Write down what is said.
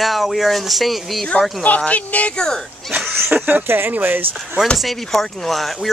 Now we are in the St. V parking lot. Fucking nigger! Okay, anyways, we're in the St. V parking lot. We